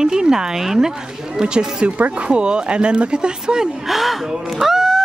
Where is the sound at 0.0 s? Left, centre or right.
Centre.